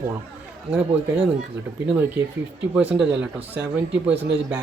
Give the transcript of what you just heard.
പോകണം. അങ്ങനെ പോയി കഴിഞ്ഞാൽ നിങ്ങൾക്ക് കിട്ടും. പിന്നെ നോക്കിയേ, 50% അല്ല കേട്ടോ, 70%.